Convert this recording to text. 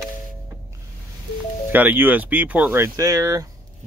It's got a USB port right there.